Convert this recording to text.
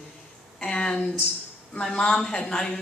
And my mom had not even